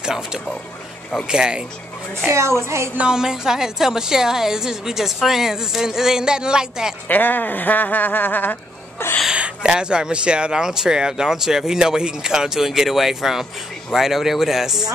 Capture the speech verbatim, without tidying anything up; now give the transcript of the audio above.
Comfortable. Okay. Michelle was hating on me, so I had to tell Michelle, hey, it's just, we just friends. It ain't, it ain't nothing like that. That's right, Michelle. Don't trip. Don't trip. He know where he can come to and get away from. Right over there with us.